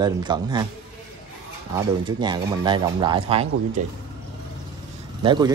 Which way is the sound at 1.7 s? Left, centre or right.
Centre.